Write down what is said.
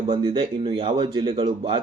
ಬಂದಿದೆ. ಇನ್ನು ಯಾವ ಜಿಲ್ಲೆಗಳು ಬಾಕಿ.